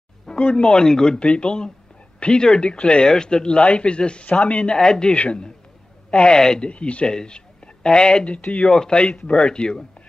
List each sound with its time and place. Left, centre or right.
0.3 s speech: left
1.2 s speech: left
5.1 s a man's voice: left